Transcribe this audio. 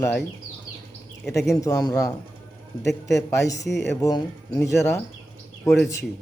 এটা কিন্তু আমরা দেখতে পাইছি এবং নিজেরা করেছি।